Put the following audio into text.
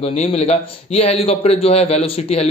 को नहीं मिलेगा। ये हेलीकॉप्टर जो है वेलोसिटी।